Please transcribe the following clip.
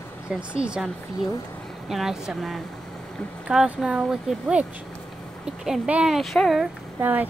Since he's on the field, and I summon Kozmo Wicked Witch and banish her. Now I